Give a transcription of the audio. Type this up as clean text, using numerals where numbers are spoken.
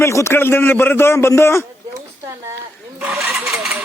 ಮೇಲೆ ಕೂತ್ಕೊಳ್ಳೋದೇನ್ರಿ ಬರೋದು ಬಂದು. ದೇವಸ್ಥಾನ ನಿಮ್ದಾರು.